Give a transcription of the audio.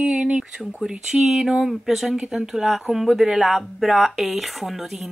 Qui c'è un cuoricino, mi piace anche tanto la combo delle labbra e il fondotinta.